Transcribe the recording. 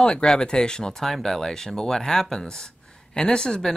Call it gravitational time dilation, but what happens, and this has been